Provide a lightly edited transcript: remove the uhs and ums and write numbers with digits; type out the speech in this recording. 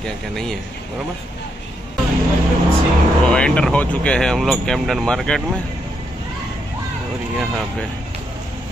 क्या क्या नहीं है, बराबर। तो एंटर हो चुके हैं हम लोग कैमडन मार्केट में और यहाँ पे।